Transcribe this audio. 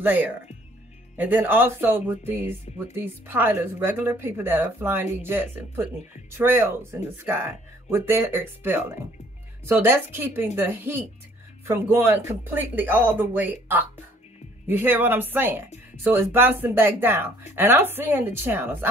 Layer. And then also with these pilots, regular people that are flying these jets and putting trails in the sky, what they're expelling. So that's keeping the heat from going completely all the way up. You hear what I'm saying? So it's bouncing back down. And I'm seeing the channels.